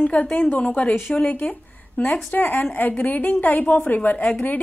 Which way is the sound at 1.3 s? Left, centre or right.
Left.